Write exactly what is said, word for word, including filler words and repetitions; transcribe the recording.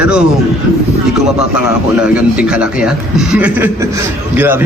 Pero hindi ko mapapangako na ganun din kalaki ha. Grabe.